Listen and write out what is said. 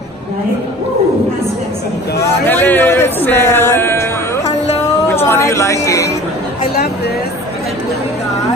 Right? Ooh, aspects of Hello, say hello. Hello. Which one are you liking? I love this.